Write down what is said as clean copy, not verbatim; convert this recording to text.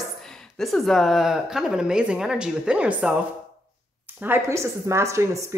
This is a kind of an amazing energy within yourself. The High Priestess is mastering the